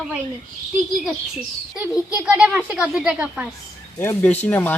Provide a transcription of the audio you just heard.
পাইনি। তুই কি করছিস? তুই ভিক্ষে করে মাসে কত টাকা পাস? এ বেশি না।